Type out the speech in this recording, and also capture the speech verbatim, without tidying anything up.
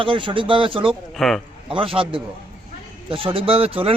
করি সঠিকভাবে চলুক, হ্যাঁ, আমরা সাথ দেব। তা সঠিকভাবে চলে।